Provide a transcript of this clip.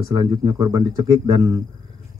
Selanjutnya korban dicekik dan.